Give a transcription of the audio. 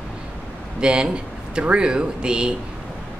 Then through the